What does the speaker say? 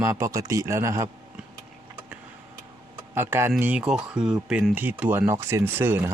มาปกติแล้วนะครับ อาการนี้ก็คือเป็นที่ตัว knock sensor นะ